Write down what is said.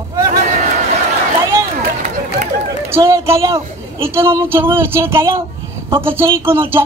Callao. Soy del Callao y tengo mucho orgullo de ser del Callao porque soy ícono.